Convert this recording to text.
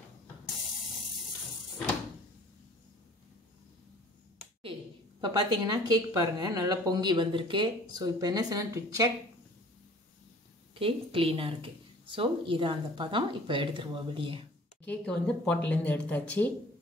Okay, இப்போ பார்த்தீங்கன்னா cake பாருங்கள், நல்லா பொங்கி வந்திருக்கு. ஸோ இப்போ என்ன செய்யணும், to check. Okay, க்ளீனாக இருக்குது. ஸோ இதான் அந்த பதம். இப்போ எடுத்துருவோம் வெளியே. கேக்கை வந்து பாட்டிலேருந்து எடுத்தாச்சு.